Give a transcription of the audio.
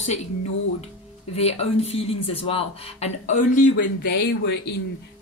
Ignored their own feelings as well. And only when they were in